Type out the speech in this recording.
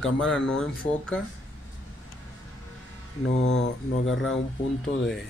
Cámara no enfoca, no agarra un punto de.